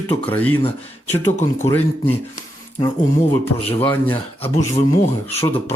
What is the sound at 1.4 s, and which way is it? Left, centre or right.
Speech, left.